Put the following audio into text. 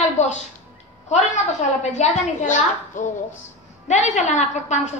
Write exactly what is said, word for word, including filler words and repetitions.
Boss. Χωρίς να το θέλω, παιδιά, δεν ήθελα. Δεν ήθελα να πάμε στο.